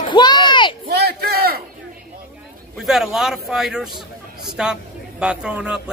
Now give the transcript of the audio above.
Quiet! Quiet down! We've had a lot of fighters stop by throwing up.